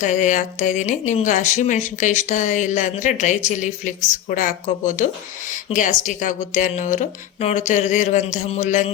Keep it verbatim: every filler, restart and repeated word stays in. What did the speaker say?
ಹಾಕ್ತಾಯಿದ್ದೀನಿ. ನಿಮ್ಗೆ ಹಸಿ ಮೆಣಸಿನ್ಕಾಯಿ ಇಷ್ಟ ಇಲ್ಲ ಅಂದರೆ ಡ್ರೈ ಚಿಲ್ಲಿ ಫ್ಲೇಕ್ಸ್ ಕೂಡ ಹಾಕ್ಕೋಬೋದು, ಗ್ಯಾಸ್ಟ್ರಿಕ್ ಆಗುತ್ತೆ ಅನ್ನೋರು. ನೋಡಿ, ತುರಿದಿರುವಂತಹ ಮುಲ್ಲಂಗಿ.